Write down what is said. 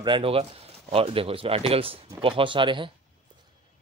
Brand होगा। और देखो इसमें आर्टिकल्स बहुत सारे हैं।